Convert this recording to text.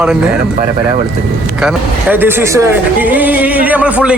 പരപര വെളുത്തിട്ട്. കാരണം this is നമ്മൾ full.